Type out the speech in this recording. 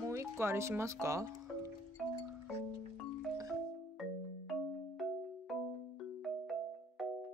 もう一個あれしますか？